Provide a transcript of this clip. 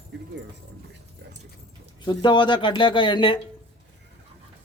ಶುದ್ಧವಾದ ಕಡಲೆಕಾಯಿ ಎಣ್ಣೆ.